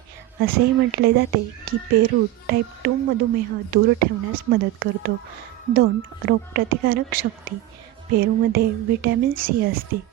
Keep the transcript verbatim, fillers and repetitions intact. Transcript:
असेही म्हटले जाते की पेरू टाईप टू मधुमेह दूर ठेवण्यास मदत करतो. दोन, रोगप्रतिकारक शक्ती. पेरूमध्ये व्हिटॅमिन सी असते.